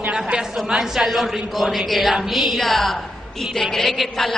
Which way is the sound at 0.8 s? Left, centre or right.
Centre.